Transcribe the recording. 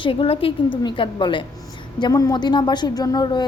সেগুলোকেই কিন্তু মিকাত বলে। যেমন মদিনাবাসীর জন্য।